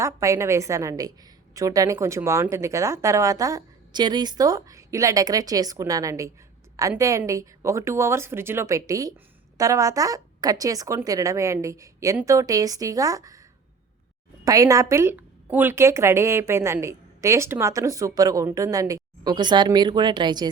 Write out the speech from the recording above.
పైన వేసానండి. చూడటానికి కొంచెం బాగుంటుంది కదా. తర్వాత చెర్రీస్తో ఇలా డెకరేట్ చేసుకున్నానండి. అంతే అండి. ఒక 2 అవర్స్ ఫ్రిడ్జ్లో పెట్టి తర్వాత కట్ చేసుకొని తినడమే అండి. ఎంతో టేస్టీగా pineapple cool cake ready అయిపోయిందండి. టేస్ట్ మాత్రం సూపర్గా ఉంటుందండి. ఒకసారి మీరు కూడా ట్రై చేసి.